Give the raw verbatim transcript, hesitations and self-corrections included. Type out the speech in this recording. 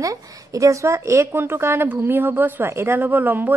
এতিয়া চোৱা, এই কোণটোৰ কাৰণে ভূমি হ'ব, চোৱা, এইডাল হ'ব লম্ব।